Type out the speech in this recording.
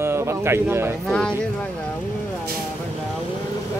Vãn Cảnh Phổ. Vậy là ông.